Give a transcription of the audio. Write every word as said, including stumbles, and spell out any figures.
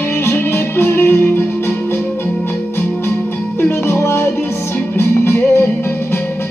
Je n'ai plus le droit de supplier.